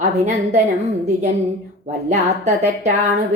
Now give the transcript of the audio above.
അഭിനന്ദനം ദ്വിജൻ. വല്ലാത്ത തെറ്റാണ്.